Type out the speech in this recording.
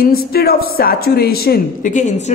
Instead of saturation, देखिए instead